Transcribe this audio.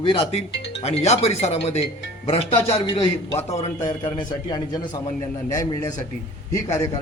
उभी राहतील आणि या परिसरामध्ये भ्रष्टाचार विरहित वातावरण तयार करण्यासाठी आणि जनसामान्यांना न्याय मिळण्यासाठी ही कार्यकारिणी.